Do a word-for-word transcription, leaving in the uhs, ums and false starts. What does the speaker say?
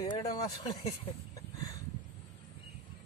এটা মাছ।